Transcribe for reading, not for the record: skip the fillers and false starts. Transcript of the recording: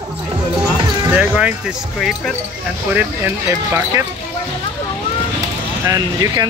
They're going to scrape it and put it in a bucket, and you can